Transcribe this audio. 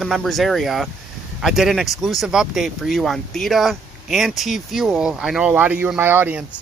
The members area. I did an exclusive update for you on Theta and TFuel. I know a lot of you in my audience